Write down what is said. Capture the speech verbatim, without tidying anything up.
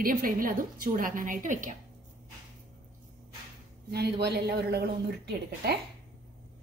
Medium ഫ്ലെയിമിൽ അതും ചൂടാക്കാനായിട്ട് വെക്കാം. ഞാൻ ഇതുപോലെ എല്ലാ ഉരുളകളും ഒന്ന് ഉരുട്ടിയെടുക്കട്ടെ.